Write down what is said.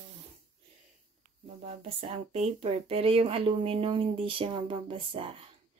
Mababasa ang paper. Pero yung aluminum, hindi siya mababasa.